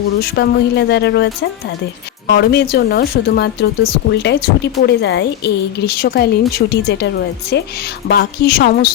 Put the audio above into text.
পুরুষ বা মহিলা যারা রয়েছেন তাদের। গরমের জন্য শুধুমাত্র তো স্কুলটায় ছুটি পড়ে যায়, এই গ্রীষ্মকালীন ছুটি যেটা রয়েছে, বাকি সমস্ত।